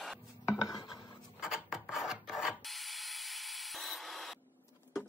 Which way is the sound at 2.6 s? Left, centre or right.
Centre.